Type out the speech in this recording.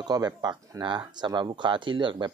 ก็แบบปักนะสำหรับลูกค้าที่เลือกแบบ